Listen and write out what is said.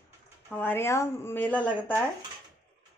हमारे यहाँ मेला लगता है।